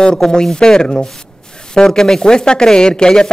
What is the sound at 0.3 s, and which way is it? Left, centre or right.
Speech, centre.